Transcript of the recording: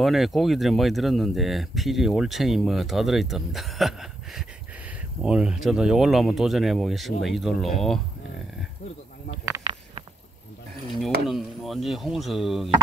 안에 고기들이 많이 들었는데 피리, 올챙이 뭐 다 들어있답니다. 오늘 저도 요걸로 한번 도전해 보겠습니다. 이 돌로. 예. 요거는 완전히 홍석입니다.